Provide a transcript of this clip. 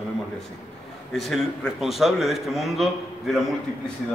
Llamémosle así. Es el responsable de este mundo de la multiplicidad.